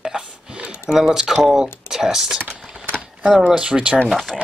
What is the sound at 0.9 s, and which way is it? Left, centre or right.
Speech, centre.